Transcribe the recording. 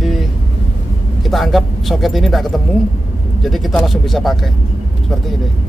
Kita anggap soket ini tidak ketemu, jadi kita langsung bisa pakai seperti ini.